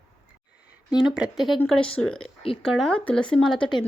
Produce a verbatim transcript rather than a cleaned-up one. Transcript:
నేను ప్రత్యేకంగా ఇక్కడ ఇక్కడ తులసి మాలతో.